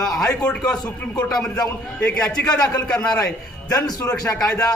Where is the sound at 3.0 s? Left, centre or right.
Left.